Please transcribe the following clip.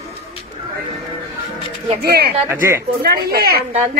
ಅಜ್ಜಿ.